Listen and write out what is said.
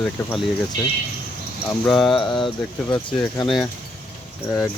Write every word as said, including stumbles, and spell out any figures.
রেখে পালিয়ে গেছে। আমরা আহ, দেখতে পাচ্ছি এখানে। আহ,